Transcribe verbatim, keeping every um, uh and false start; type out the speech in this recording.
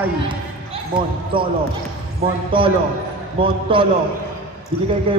Montolo. Montolo. Montolo. Binigay kay